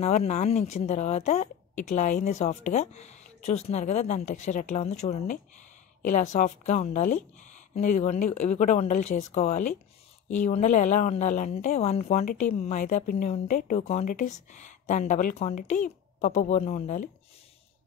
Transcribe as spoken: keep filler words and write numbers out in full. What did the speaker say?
Hour నానించిన తర్వాత ఇట్లా అయింది సాఫ్ట్గా. చూస్తున్నారు కదా దాని టెక్స్చర్ ఎట్లా ఉందో చూడండి, ఇలా సాఫ్ట్గా ఉండాలి. అండ్ ఇదిగోండి ఇవి కూడా ఉండలు చేసుకోవాలి. ఈ ఉండలు ఎలా ఉండాలంటే వన్ క్వాంటిటీ మైదా పిండి ఉంటే టూ క్వాంటిటీస్ దాని డబుల్ క్వాంటిటీ పప్పు బూర్ణం ఉండాలి.